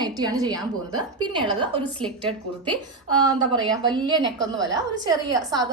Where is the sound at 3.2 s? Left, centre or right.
Centre.